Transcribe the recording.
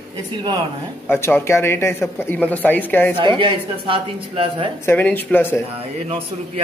ये सिल्वर है। अच्छा, और क्या रेट है सबका, मतलब साइज क्या है इसका? साइज है इसका 7 इंच प्लस है। 7 इंच प्लस है। हाँ, ये 900 रुपया।